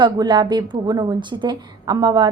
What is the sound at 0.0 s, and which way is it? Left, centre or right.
A woman's voice, centre.